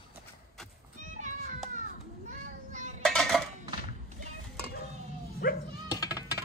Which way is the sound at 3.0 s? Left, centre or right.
Centre.